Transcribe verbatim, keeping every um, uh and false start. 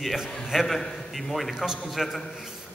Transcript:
Je echt kon hebben, die je mooi in de kast kon zetten.